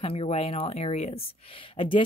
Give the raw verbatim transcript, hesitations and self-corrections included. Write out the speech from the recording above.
Come your way in all areas. Additionally,